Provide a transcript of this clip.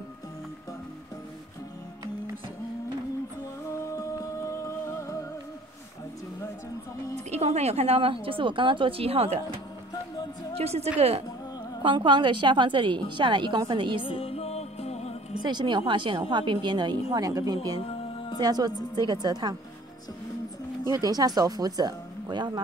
这个1公分有看到吗？就是我刚刚做记号的，就是这个框框的下方这里下来1公分的意思。这里是没有画线的，我画边边而已，画两个边边。这要做这个折烫，因为等一下手扶着，我要。